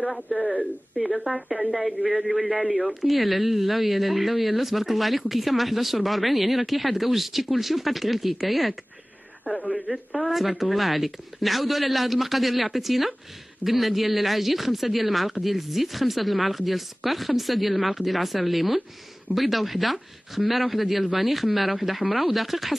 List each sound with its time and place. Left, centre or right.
0.9 s speech: centre
1.3 s a woman's voice: right
2.9 s speech: centre
9.5 s a woman's voice: right
9.8 s a woman's voice: centre
10.3 s speech: centre